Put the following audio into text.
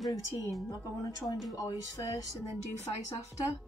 Routine. Like I want to try and do eyes first and then do face after.